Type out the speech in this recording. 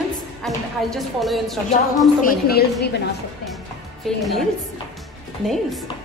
And I'll just follow your instructions. या हम fake nails भी बना सकते हैं। Fake nails? Nails?